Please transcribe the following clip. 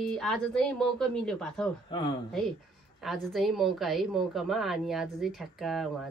आज चाहिँ मौका मिल्यो पाथौ है, आज चाहिँ मौका है, मौकामा अनि आज चाहिँ ठ्याक्क उहाँ।